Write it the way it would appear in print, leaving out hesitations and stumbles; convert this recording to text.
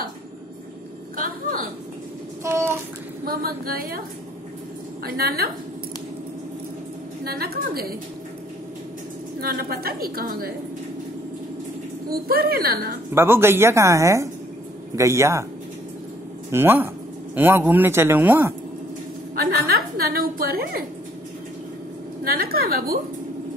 कहाँ? मामा गया। और नाना, नाना कहाँ गए? नाना पता नहीं कहाँ गए। ऊपर है नाना। बाबू गैया कहाँ है? गैया हुआ हुआ घूमने चले हुआ। और नाना, नाना ऊपर है। नाना कहाँ है बाबू?